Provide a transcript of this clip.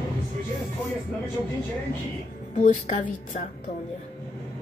Zwycięstwo jest na wyciągnięcie ręki. Błyskawica to nie.